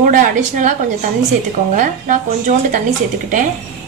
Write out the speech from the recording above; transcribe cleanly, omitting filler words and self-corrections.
கூட அடிஷ்னலாக கொஞ்சம் தண்ணி சேர்த்துக்கோங்க. நான் கொஞ்சோண்டு தண்ணி சேர்த்துக்கிட்டேன்.